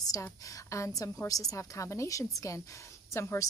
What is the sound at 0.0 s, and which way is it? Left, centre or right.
A woman's voice, left.